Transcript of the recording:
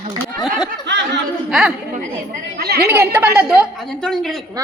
ನಿಮಗೆ ಎಂತ ಬಂದದ್ದು? ಅದೆಂತ ನಿಂಗೆ ಹೇಳಿ.